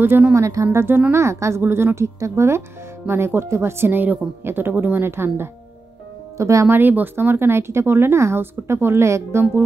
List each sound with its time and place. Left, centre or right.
0.0 s speech: right
0.7 s speech: right
6.7 s speech: right